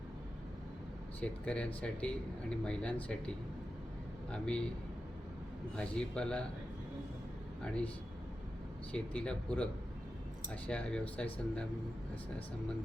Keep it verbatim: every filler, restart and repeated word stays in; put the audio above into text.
शेतकऱ्यांसाठी आणि महिलांसाठी आम्ही भाजीपाला आणि शेतीला पूरक अशा व्यवसाय संदर्भ संबंधित.